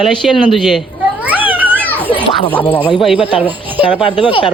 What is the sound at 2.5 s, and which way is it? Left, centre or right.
Speech, centre.